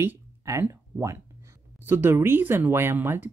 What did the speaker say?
3 and 1. So the reason why I'm multiplying